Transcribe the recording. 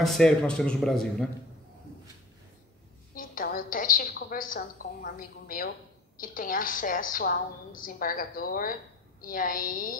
Sério que nós temos no Brasil, né? Então, eu até estive conversando com um amigo meu que tem acesso a um desembargador, e aí